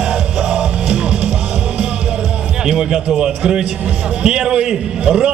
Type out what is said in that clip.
И мы готовы открыть первый раунд.